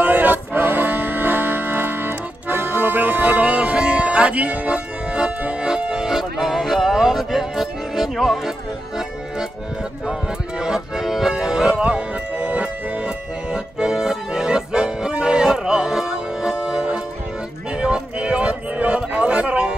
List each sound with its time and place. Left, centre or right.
0.0 s music: right; by 9.5 s centre
10.6 s music: centre
17.7 s a sound: centre